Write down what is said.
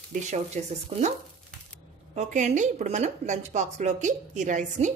Dish out చేసేసుకుందాం. Okay అండి, ఇప్పుడు మనం లంచ్ బాక్స్లోకి ఈ రైస్ని